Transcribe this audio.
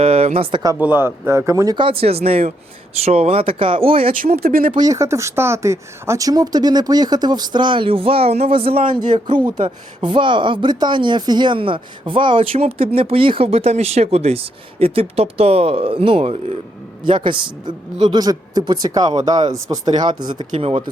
У нас така була комунікація з нею, що вона така: "Ой, а чому б тобі не поїхати в Штати? А чому б тобі не поїхати в Австралію? Вау, Нова Зеландія, круто! Вау, а в Британії офігенно! Вау, а чому б ти б не поїхав би там іще кудись?" І ти, тобто, ну, якось, ну, дуже, типу, цікаво, да, спостерігати за такими от.